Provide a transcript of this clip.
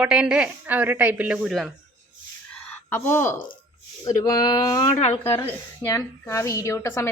കോട്ടേന്റെ ആ ഒരു ടൈപ്പിലെ കുരുവാണ്. അപ്പോൾ ഒരുപാട് ആൾക്കാർ ഞാൻ ആ വീഡിയോ ഇട്ട സമയത്ത്.